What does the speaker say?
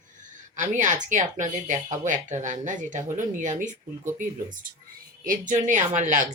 আমি আজকে আপনাদের দেখাবো একটা রান্না, যেটা হলো নিরামিষ ফুলকপির রোস্ট। এর জন্যে আমার লাগছে।